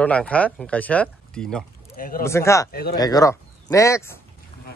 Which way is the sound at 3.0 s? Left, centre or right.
Centre.